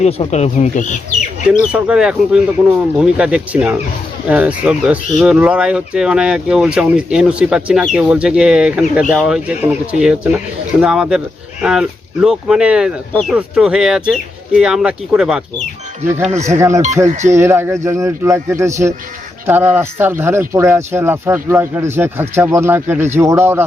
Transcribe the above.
কেন্দ্রীয় সরকারের ভূমিকা কি? কেন্দ্র সরকারের এখন পর্যন্ত কোনো ভূমিকা দেখছি না। সব শুধু লড়াই হচ্ছে, মানে কেউ বলছে এনওসি পাচ্ছি না, কেউ বলছে কি এখান থেকে দেওয়া হয়েছে, কোনো কিছু ইয়ে হচ্ছে না। কিন্তু আমাদের লোক মানে তটস্থ হয়ে আছে কি আমরা কি করে বাঁচবো। যেখানে সেখানে ফেলছে। এর আগে জেনারেটর কেটেছে, তারা রাস্তার ধারে পড়ে আছে। লাফড়াটোলা কেটেছে, খাকচা বন্যা কেটেছে, ওরাও।